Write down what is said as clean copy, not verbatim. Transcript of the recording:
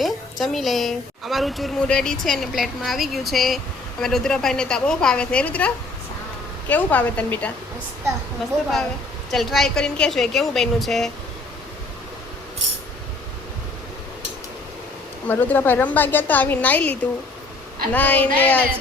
જમી લે. અમારું ચૂરમું રેડી છે અને પ્લેટમાં આવી ગયું છે. અમે રુદ્રભાઈને તો બહુ ભાવે છે ને રુદ્ર? કેવું ભાવે તને બેટા? મસ્ત. મસ્ત ભાવે. ચાલ, ટ્રાય કરીને કહેજો એ કેવું બન્યું છે. અમારા રુદ્રભાઈ રમવા ગયા હતા, આવી નાઈ લીધું, નાઈને.